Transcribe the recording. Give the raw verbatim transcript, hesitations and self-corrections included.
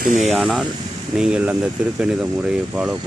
ஆனால் நீங்கள் அந்த திருக்கணித முறையை ஃபாலோ.